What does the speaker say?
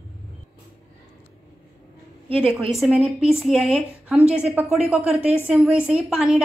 ये देखो, इसे मैंने पीस लिया है। हम जैसे पकौड़े को करते हैं सेम वैसे ही पानी।